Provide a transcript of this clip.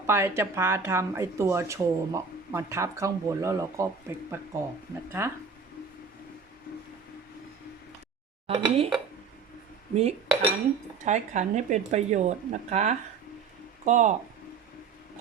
ไปจะพาทำไอตัวโชว์มาทับข้างบนแล้วเราก็ไปประกอบนะคะ ตอนนี้ มีขันใช้ขันให้เป็นประโยชน์นะคะ ก็